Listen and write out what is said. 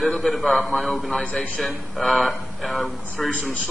Little bit about my organization through some